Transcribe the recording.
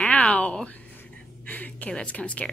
Ow. Okay, that's kind of scary.